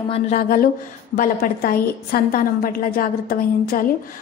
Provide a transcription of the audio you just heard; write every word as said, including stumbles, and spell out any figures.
అనురాగాలు బలపడతాయి. సంతానం పట్ల జాగ్రత్త వహించాలి.